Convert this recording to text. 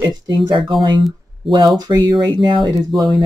If things are going well for you right now, it is blowing